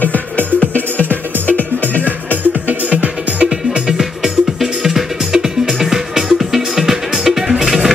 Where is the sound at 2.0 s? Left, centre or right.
Right.